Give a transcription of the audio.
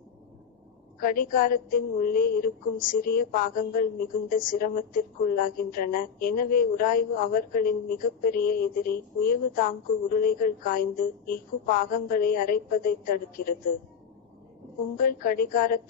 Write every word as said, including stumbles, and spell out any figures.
கடிகாரத்தின் உள்ளே இருக்கும் சிறிய பாகங்கள் மிகுந்த சிரமத்திற்குள்ளாகின்றன, எனவே உராய்வு அவர்களின் மிகப்பெரிய எதிரி. உயவு தாங்கு உருளைகள் காய்ந்து, எஃகு பாகங்களை அரைப்பதைத் தடுக்கிறது. உங்கள் கடிகாரத்தை.